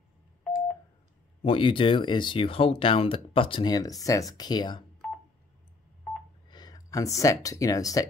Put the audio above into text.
What you do is you hold down the button here that says Keyer and set, you know, set.